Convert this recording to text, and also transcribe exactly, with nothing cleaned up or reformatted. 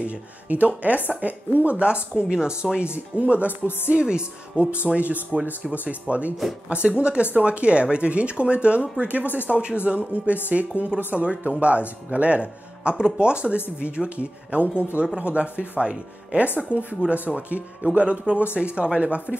Então essa é uma das combinações e uma das possíveis opções de escolhas que vocês podem ter. A segunda questão aqui é, vai ter gente comentando por que você está utilizando um P C com um processador tão básico. Galera, a proposta desse vídeo aqui é um computador para rodar Free Fire. Essa configuração aqui, eu garanto para vocês que ela vai levar Free